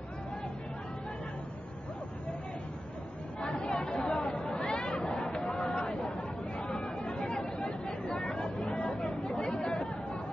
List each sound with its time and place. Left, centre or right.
3.5 s chatter: centre
8.3 s a sound: centre
8.7 s chatter: left
9.4 s chatter: left